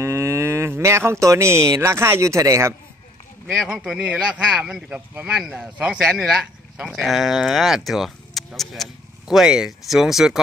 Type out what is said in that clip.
แม่ของตัวนี้ราคาอยู่เท่าใดครับ แม่ของตัวนี้ราคามันก็ประมาณ 200,000 นี่ละ 200,000 โถ่ 200,000 ควายสูงสุด